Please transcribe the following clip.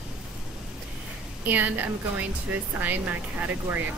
And I'm going to assign my category a